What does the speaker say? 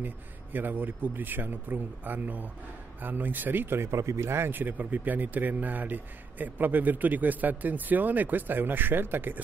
I lavori pubblici hanno inserito nei propri bilanci, nei propri piani triennali, e proprio in virtù di questa attenzione questa è una scelta che